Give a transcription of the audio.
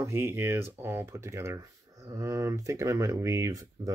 He is all put together. I'm thinking I might leave the